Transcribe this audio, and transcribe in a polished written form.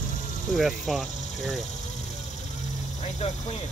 Look at that font, Arial. I ain't done cleaning.